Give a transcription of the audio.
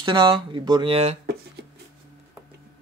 Čtená, výborně.